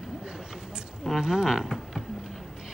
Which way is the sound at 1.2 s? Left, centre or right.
Centre.